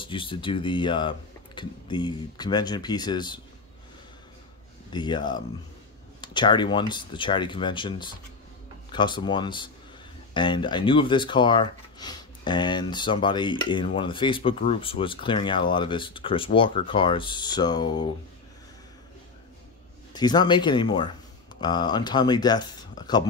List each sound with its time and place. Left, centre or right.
0.0 s speech: centre
4.9 s speech: centre
20.1 s speech: centre